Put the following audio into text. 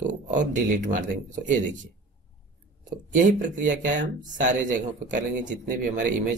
तो और डिलीट मार देंगे। तो ये देखिए, तो यही प्रक्रिया क्या है, हम सारे जगहों पर कर लेंगे जितने भी हमारे इमेज।